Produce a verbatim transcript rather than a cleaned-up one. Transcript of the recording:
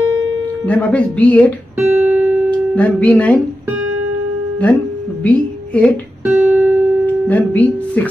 Then वापस B eight, then B nine, then B eight, then B six.